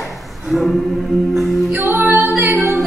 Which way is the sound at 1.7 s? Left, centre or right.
Right.